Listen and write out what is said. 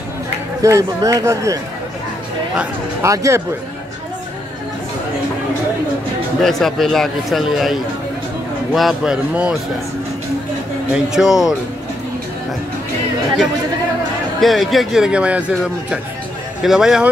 ¿Qué? Ven acá, ¿qué? ¿A qué, pues? Ve esa pelada que sale de ahí. Guapa, hermosa. En short. ¿Qué quiere que vaya a hacer el muchacho? Que lo vaya a joder.